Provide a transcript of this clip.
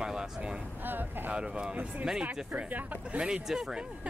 My last one. Oh, okay. Out of many different.